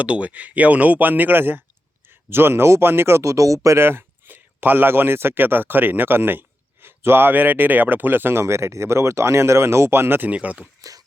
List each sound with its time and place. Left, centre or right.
0.0 s speech: centre
10.8 s speech: right